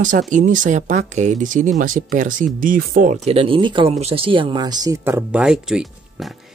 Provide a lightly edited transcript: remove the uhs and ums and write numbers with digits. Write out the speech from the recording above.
Saat ini saya pakai di sini masih versi default ya, dan ini kalau menurut saya sih yang masih terbaik cuy. Nah,